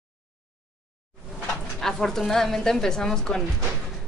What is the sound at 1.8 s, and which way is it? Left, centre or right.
A woman's voice, centre.